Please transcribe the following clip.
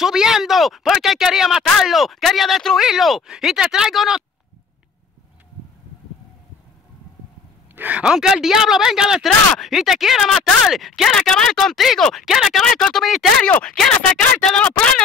Subiendo porque quería matarlo, quería destruirlo. Y te traigo no. Aunque el diablo venga detrás y te quiera matar, quiera acabar contigo, quiera acabar con tu ministerio, quiera sacarte de los planes.